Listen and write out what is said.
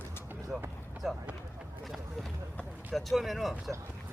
그래서 자, 처음에는 자.